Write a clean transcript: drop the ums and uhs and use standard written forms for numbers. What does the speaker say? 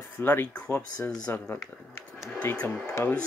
Floody corpses of the decomposed.